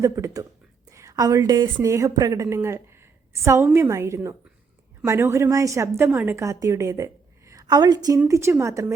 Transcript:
അത്ഭുതപ്പെടുത്തും. അവളുടെ സ്നേഹപ്രകടനങ്ങൾ സൗമ്യമായിരുന്നു. മനോഹരമായ ശബ്ദമാണ് കാത്തിയുടേത്. അവൾ ചിന്തിച്ചു മാത്രമേ.